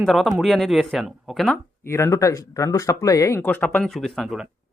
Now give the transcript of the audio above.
తర్వాత ముడి అనేది వేసాను. ఓకేనా? ఈ రెండు స్టెప్లు అయ్యాయి. ఇంకో స్టెప్ అనేది చూపిస్తాను చూడండి.